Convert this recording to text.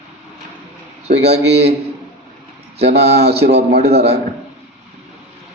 So ಹೀಗಾಗಿ ಜನ ಆಶೀರ್ವಾದ ಮಾಡಿದ್ದಾರೆ.